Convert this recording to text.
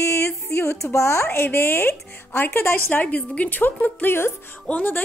YouTube'a. Evet. Arkadaşlar biz bugün çok mutluyuz. Onu da